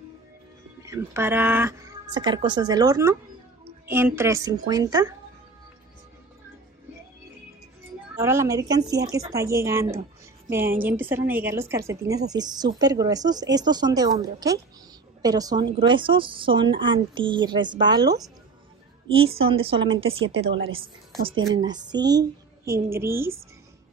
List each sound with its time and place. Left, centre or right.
0.8 s speech: centre
8.2 s a woman's voice: centre
21.5 s speech: centre